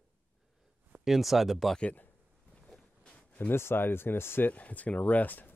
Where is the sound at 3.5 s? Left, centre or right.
Left.